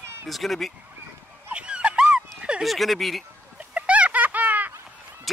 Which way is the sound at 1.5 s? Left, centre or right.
Right.